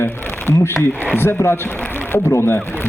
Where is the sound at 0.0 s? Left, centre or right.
Left.